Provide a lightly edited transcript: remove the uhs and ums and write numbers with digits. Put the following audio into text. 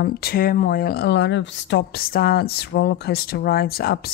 turmoil, a lot of stop starts, roller coaster rides, ups